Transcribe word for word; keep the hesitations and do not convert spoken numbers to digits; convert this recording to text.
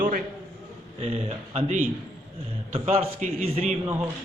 Е, Андрій е, Токарський із Рівного.